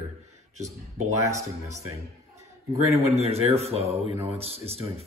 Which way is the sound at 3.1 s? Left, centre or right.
Centre.